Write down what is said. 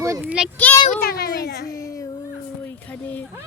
বদলে কেউ তাকাবে না। ওইখানে।